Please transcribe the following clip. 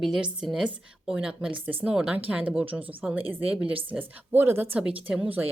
Bilirsiniz. Oynatma listesini oradan kendi burcunuzun falını izleyebilirsiniz. Bu arada tabii ki Temmuz ayı.